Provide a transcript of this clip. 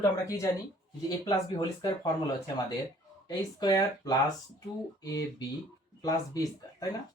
আমরা কি জানি যে a plus b whole square formula হচ্ছে আমাদের a square plus 2ab plus b square, তাই না?